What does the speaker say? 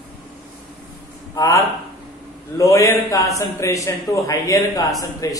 Or lower concentration to higher concentration.